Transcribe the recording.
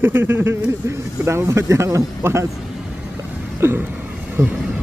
Knalpotnya lepas.